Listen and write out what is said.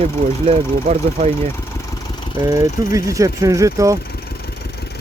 Nie było źle, było bardzo fajnie. Tu widzicie pszenżyto.